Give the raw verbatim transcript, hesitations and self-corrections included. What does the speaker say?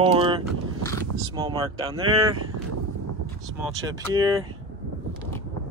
More small mark down there, small chip here.